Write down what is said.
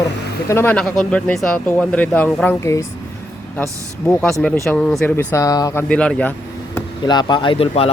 Ito naman, naka-convert na sa 200 ang crankcase. Tapos bukas meron siyang service sa Candelaria. Kila pa Idol.